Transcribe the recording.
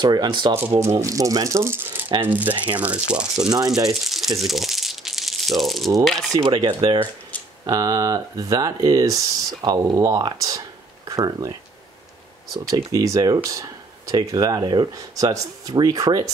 Unstoppable Momentum, and the hammer as well. So 9 dice physical. So let's see what I get there. That is a lot currently. So take these out, take that out. So that's 3 crits.